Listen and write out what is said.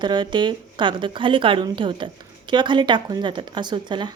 तर ते कागद खाली काढून ठेवतात किंवा खाली टाकून जातात. असो चला.